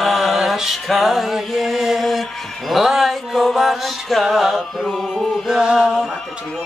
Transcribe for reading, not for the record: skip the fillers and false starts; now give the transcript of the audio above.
Lajkovačka je, Lajkovačka pruga.